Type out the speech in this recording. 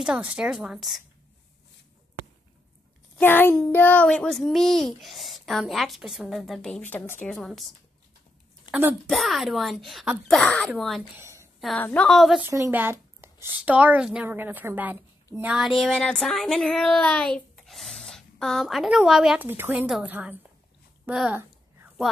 Down the stairs once. Yeah, I know, it was me. I actually pushed one of the babies down the stairs once. I'm a bad one. A bad one. Not all of us are turning bad. Star is never gonna turn bad. Not even a time in her life. I don't know why we have to be twins all the time. Ugh. Well,